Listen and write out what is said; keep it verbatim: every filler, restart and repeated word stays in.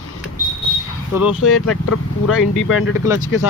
तो दोस्तों ये ट्रैक्टर पूरा इंडिपेंडेंट क्लच के साथ।